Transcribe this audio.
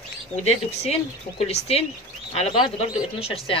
وده دوكسين وكوليستين على بعض برضو 12 ساعة.